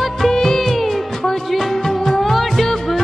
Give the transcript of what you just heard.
मोती खोज्नु।